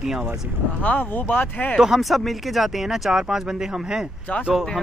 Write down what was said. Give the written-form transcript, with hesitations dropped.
हैं आवाज़ें। हाँ वो बात है। तो हम सब मिलके जाते हैं ना, 4-5 बंदे हम हैं तो।